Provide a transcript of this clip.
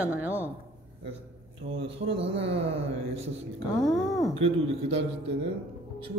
잖아요. 저 31에 했었으니까. 아. 그래도 이제 그 당시 때는.